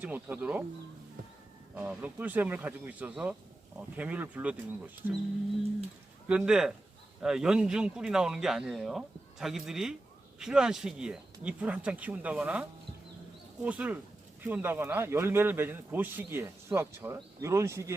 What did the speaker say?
못하도록 그런 꿀샘을 가지고 있어서 개미를 불러들이는 것이죠. 그런데 연중 꿀이 나오는 게 아니에요. 자기들이 필요한 시기에 잎을 한창 키운다거나 꽃을 피운다거나 열매를 맺는 그 시기에 수확철 이런 시기에.